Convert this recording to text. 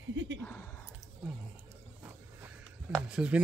So it's been